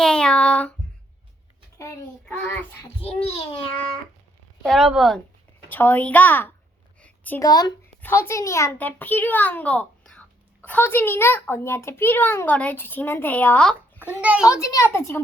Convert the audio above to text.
예요. 그리고 사진이에요. 여러분, 저희가 지금 서진이한테 필요한 거, 서진이는 언니한테 필요한 거를 주시면 돼요. 근데 서진이한테 지금.